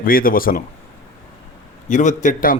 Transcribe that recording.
வேதவசனம் 28ஆம்.